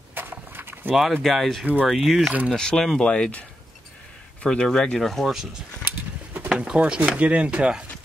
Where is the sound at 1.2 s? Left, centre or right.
Centre.